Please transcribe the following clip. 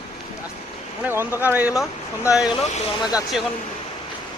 অনেক অন্ধকার হয়ে গেল, সন্ধ্যা হয়ে গেল। তো আমরা যাচ্ছি এখন।